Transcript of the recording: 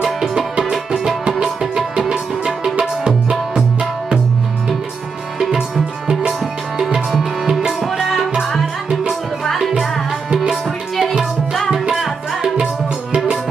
Mura farat ful bagan, fuitte uggwá taza ful.